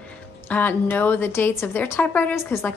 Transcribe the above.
know the dates of their typewriters, because like